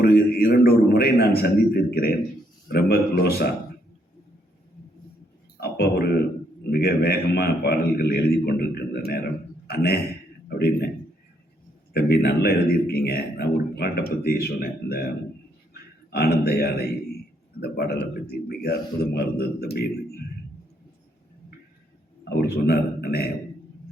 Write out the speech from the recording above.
ஒரு இரண்டொரு முறை நான் சந்தித்திருக்கிறேன் ரொம்ப க்ளோஸாக. அப்போ ஒரு மிக வேகமாக பாடல்கள் எழுதி கொண்டிருக்கின்ற நேரம், அண்ணே அப்படின்னு, தம்பி நல்லா எழுதியிருக்கீங்க. நான் ஒரு பாட்டை பற்றி சொன்னேன், இந்த ஆனந்த யானை அந்த பாடலை பற்றி மிக அற்புதமாக இருந்தது தம்பின்னு. அவர் சொன்னார், அண்ணே.